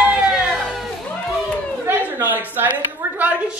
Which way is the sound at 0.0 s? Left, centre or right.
Centre.